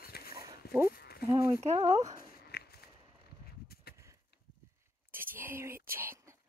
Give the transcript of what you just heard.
Oh, there we go. Did you hear it, Jin?